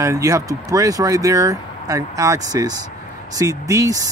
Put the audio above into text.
And you have to press right there and access. See, this